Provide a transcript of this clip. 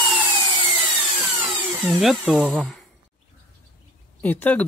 Готово. Итак,